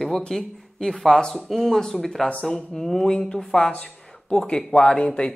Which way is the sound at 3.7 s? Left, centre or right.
Left.